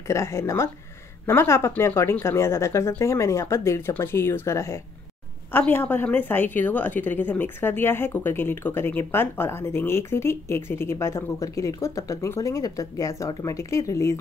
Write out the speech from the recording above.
करा है नमक। नमक आप अपने अकॉर्डिंग कम या ज़्यादा कर सकते हैं। मैंने यहाँ पर 1.5 चम्मच ही यूज़ करा है। अब यहाँ पर हमने सारी चीज़ों को अच्छी तरीके से मिक्स कर दिया है। कुकर के लिड को करेंगे बंद और आने देंगे एक सीटी। एक सीटी के बाद हम कुकर की लिड को तब तक नहीं खोलेंगे जब तक gas automatically release.